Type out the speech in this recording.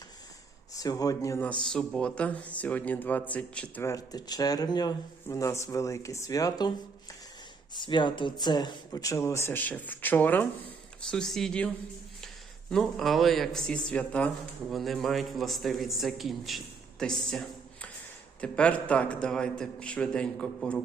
Сьогодні у нас субота, сьогодні 24 червня, у нас велике свято. Свято це почалося ще вчора в сусідів. Ну, але як всі свята, вони мають властивість закінчитися. Тепер так, давайте швиденько по